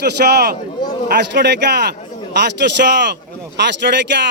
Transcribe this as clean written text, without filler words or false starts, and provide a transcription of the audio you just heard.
800 টাকা, 800, 800 টাকা।